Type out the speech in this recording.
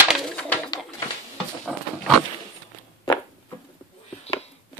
Jag visar lite.